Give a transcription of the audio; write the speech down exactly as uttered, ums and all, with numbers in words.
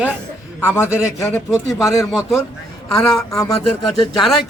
আমাদের এখানে প্রতিবারের মতন আর আমাদের কাছে যারাই।